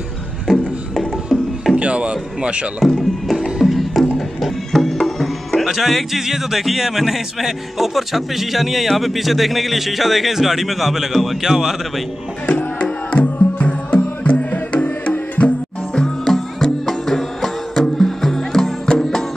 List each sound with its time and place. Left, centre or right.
0.5 s music: centre
1.8 s a sound: right
2.8 s music: centre
6.2 s speech: centre
12.4 s music: left
16.5 s music: centre